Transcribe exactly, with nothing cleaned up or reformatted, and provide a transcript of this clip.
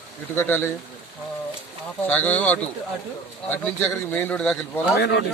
ఎటు కట్టాలి? సగం ఏమో అటు, అటు నుంచి అక్కడికి మెయిన్ రోడ్డు దాకా వెళ్ళిపోవాలి.